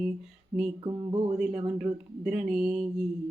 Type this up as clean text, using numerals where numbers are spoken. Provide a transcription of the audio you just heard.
நீக்கும் போதில் அவன் ருத்ரனே.